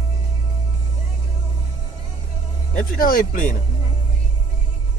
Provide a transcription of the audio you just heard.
Nepřidávej plyn.